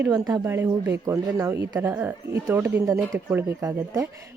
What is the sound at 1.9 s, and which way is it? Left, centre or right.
Speech, right.